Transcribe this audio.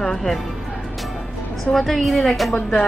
Heavy. So what I really like about the